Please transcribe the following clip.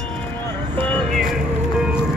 Above you.